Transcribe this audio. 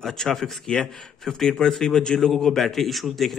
अच्छा फिक्स किया है। 15.3 में जिन लोगों को बैटरी इशूज देखने